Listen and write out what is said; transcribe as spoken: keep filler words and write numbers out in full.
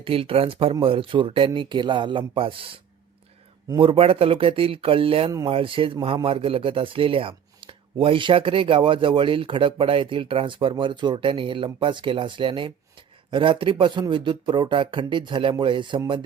येथील ट्रान्सफॉर्मर चोरट्यांनी केला लंपास. मुरबाड तालुक्यातील कल्याण माळशेज महामार्ग लगत असलेल्या वैशाखरे गावाजवळील खडकपाडा येथील ट्रान्सफॉर्मर चोरट्यांनी लंपास केला असल्याने रात्रीपासून विद्युत पुरवठा खंडित झाल्यामुळे संबंधित.